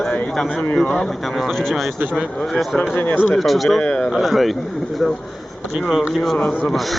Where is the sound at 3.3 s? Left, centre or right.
Centre.